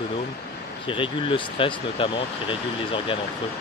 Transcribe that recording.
Autonome, qui régule le stress notamment, qui régule les organes entre eux.